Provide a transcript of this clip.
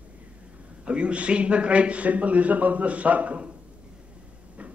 Have you seen the great symbolism of the circle?